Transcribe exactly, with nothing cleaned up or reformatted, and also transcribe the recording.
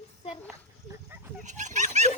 Sir.